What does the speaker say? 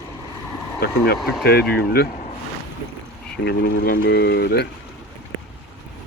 Takım yaptık. T düğümlü. Şimdi bunu buradan böyle.